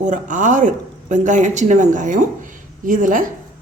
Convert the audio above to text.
ஒரு 6 வெங்காயம், சின்ன வெங்காயம் இதில்.